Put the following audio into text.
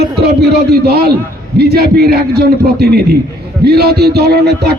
বিরোধী দল বিজেপির একজন প্রতিনিধি, বিরোধী দলনেতা।